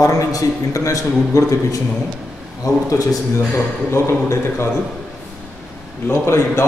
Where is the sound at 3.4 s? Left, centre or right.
Left.